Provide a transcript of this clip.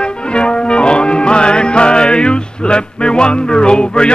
On my cayuse, let me wander over.